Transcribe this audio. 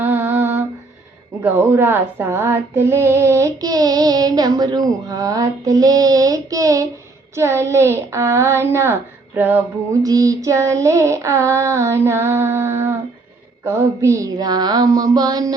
गौरा साथ लेके, डमरू हाथ लेके चले आना, प्रभु जी चले आना। कभी राम बन।